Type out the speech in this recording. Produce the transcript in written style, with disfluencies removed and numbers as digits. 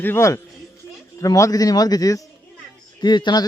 বল, তোরা মদ খেয়েছিস? মদ খেয়েছিস কি? চানাচুর।